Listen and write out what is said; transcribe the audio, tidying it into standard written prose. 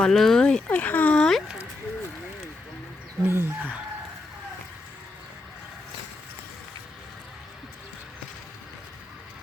เลยไอ้หาย นี่ค่ะ